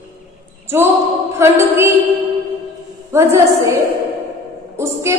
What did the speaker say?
जो ठंड की वजह से उसके।